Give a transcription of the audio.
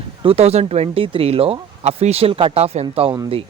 2023లో official cut off ఎంత ఉంది?